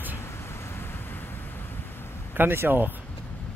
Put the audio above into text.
Kann ich auch.